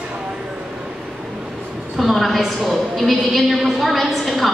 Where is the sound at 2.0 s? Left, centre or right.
Centre.